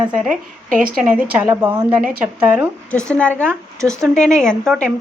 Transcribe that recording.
సరే టేస్ట్ అనేది చాలా బాగుందనే చెప్తారు. చూస్తున్నారుగా, చూస్తుంటేనే ఎంతో.